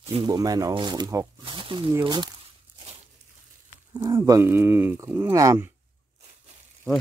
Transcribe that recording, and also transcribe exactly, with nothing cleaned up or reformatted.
Nhưng bố mẹ nó vẫn học nhiều đó, vẫn không làm. Thôi.